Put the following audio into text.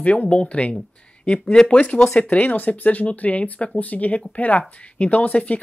Um bom treino. E depois que você treina, você precisa de nutrientes para conseguir recuperar. Então você fica